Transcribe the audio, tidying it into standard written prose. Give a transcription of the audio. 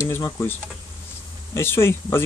A mesma coisa. É isso aí, basicamente.